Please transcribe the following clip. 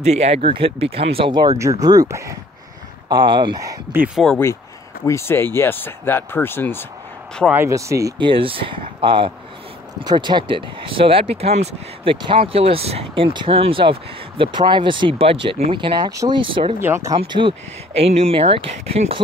The aggregate becomes a larger group before we say, yes, that person's privacy is protected. So that becomes the calculus in terms of the privacy budget. And we can actually sort of, come to a numeric conclusion.